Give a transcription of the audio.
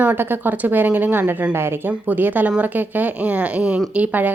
നോട്ടൊക്കെ കുറച്ച് പേരെങ്കിലും കണ്ടിട്ടുണ്ടായിരിക്കും. പുതിയ തലമുറയ്ക്കൊക്കെ ഈ പഴയ.